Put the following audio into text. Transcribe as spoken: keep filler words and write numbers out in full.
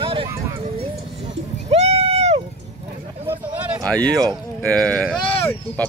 Aí, ó, é...